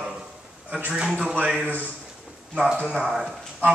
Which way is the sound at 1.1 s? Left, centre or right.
Right.